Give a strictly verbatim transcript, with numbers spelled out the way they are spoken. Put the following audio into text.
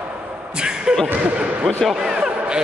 What's your?